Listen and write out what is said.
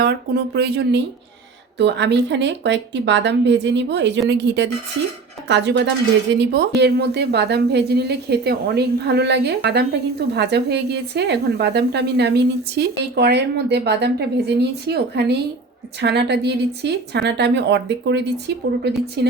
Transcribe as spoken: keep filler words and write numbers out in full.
দেওয়ার কোনো প্রয়োজন নেই। তো আমি এখানে কয়েকটি বাদাম ভেজে নিব, এই জন্য ঘিটা দিচ্ছি। কাজু বাদাম ভেজে নিব। এর মধ্যে বাদাম ভেজে নিলে খেতে অনেক ভালো লাগে। বাদামটা কিন্তু ভাজা হয়ে গিয়েছে, এখন বাদামটা আমি নামিয়ে নিচ্ছি। এই কড়াইয়ের মধ্যে বাদামটা ভেজে নিয়েছি, ওখানেই ছানাটা দিয়ে দিচ্ছি। ছানাটা আমি অর্ধেক করে দিচ্ছি, পুরোটা দিচ্ছি না।